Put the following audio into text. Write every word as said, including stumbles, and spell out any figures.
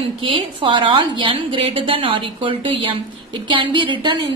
K for all n greater than or equal to m. It can be written in